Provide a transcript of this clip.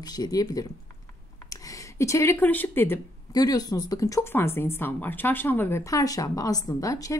Kişiye diyebilirim. Çevre karışık dedim. Görüyorsunuz bakın çok fazla insan var. Çarşamba ve Perşembe aslında çevre